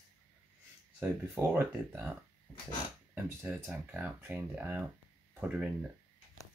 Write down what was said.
So before I did that, I emptied her tank out, cleaned it out, put her in.